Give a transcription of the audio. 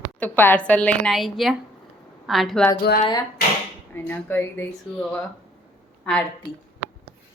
તો પાર્સલ લઈને આવી ગયા, 8 વાગવા આવ્યા અને કરી દઈશું હવે આરતી.